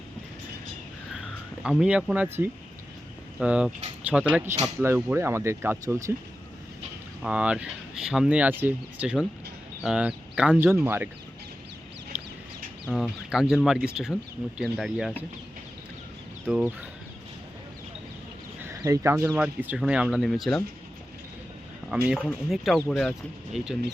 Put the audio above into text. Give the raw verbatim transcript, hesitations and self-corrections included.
আমি এখন আছি ছতলা কি সাততলার উপরে, আমাদের কাজ চলছে। আর সামনে আছে স্টেশন কাঞ্চনমার্গ, কাঞ্চনমার্গ স্টেশন, ট্রেন দাঁড়িয়ে আছে। তো এই কাঞ্চনমার্গ স্টেশনে আমরা নেমেছিলাম। আমি এখন অনেকটা উপরে আছি, এইটা নিচ।